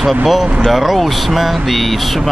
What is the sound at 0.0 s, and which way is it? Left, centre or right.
Speech, centre.